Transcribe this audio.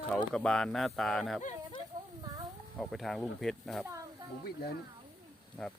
เขากระบาลหน้าตานะครับ ออกไปทางลุงเพชรนะครับ หมูวิดแล้วนี่ นะครับ